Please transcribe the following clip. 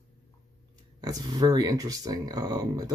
That's very interesting. It